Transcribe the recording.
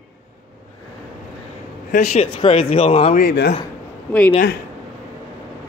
This shit's crazy. Hold on, we ain't done. We ain't done.